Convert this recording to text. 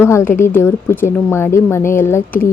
Already ದೇವ್ರ ಪೂಜೆನೂ ಮಾಡಿ ಮನೆಯೆಲ್ಲ ಕ್ಲೀನ್.